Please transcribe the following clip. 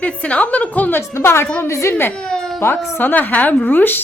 Etsin. Ablanın kolunu acıttın. Bahar tamam, üzülme. Bak sana hem ruj.